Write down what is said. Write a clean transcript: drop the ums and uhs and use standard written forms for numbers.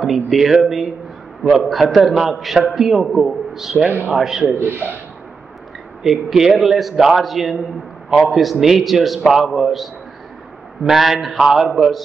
अपनी देह में वह खतरनाक शक्तियों को स्वयं आश्रय देता है। A careless guardian of his nature's powers, man harbours.